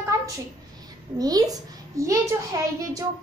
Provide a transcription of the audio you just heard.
Country. Means ये जो है, ये जो